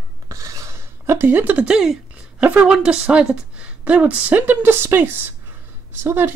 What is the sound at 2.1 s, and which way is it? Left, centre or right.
A woman's voice, right.